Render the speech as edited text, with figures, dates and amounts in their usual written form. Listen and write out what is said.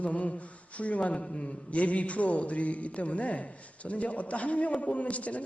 너무 훌륭한 예비 프로들이기 때문에 저는 이제 어떤 한 명을 뽑는 시대는.